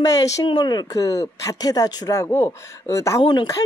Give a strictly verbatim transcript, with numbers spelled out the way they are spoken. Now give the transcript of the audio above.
식물 그 밭에다 주라고 어, 나오는 칼.